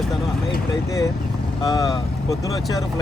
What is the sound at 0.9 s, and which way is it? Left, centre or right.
Speech, centre.